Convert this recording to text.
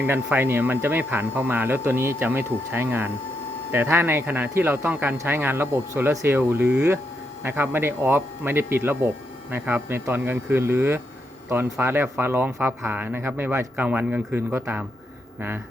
งดันไฟเนี่ยมันจะไม่ผ่านเข้ามาแล้วตัวนี้จะไม่ถูกใช้งาน แต่ถ้าในขณะที่เราต้องการใช้งานระบบโซลาร์เซลล์หรือนะครับไม่ได้ off ไม่ได้ปิดระบบนะครับในตอนกลางคืนหรือตอนฟ้าแลบฟ้าร้องฟ้าผ่านะครับ ไม่ว่ากลางวันกลางคืนก็ตาม นะ